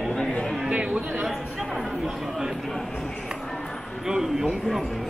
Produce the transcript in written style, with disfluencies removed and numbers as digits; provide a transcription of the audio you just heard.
네, 오전 11시 시작하는 거예요. 여기 용수는 뭐예요?